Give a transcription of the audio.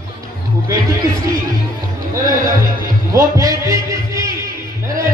वो बेटी किसकी? वो बेटी किसकी? मेरे।